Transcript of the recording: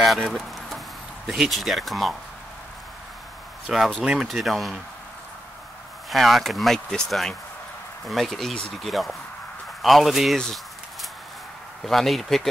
Out of it, the hitch has got to come off. So I was limited on how I could make this thing and make it easy to get off. All it is, is if I need to pick